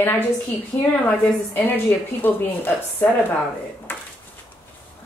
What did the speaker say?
And I just keep hearing like there's this energy of people being upset about it.